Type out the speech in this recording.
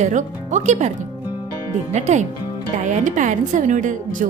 ഡെറോ okay പറഞ്ഞു. Dinner time ഡയാന്റെ parents അവനോട്.